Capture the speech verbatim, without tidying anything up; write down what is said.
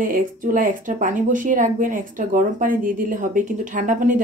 চুলায় এক্সট্রা পানি বসিয়ে রাখবেন, এক্সট্রা গরম পানি দিয়ে দিলে হবে, কিন্তু ঠান্ডা পানি।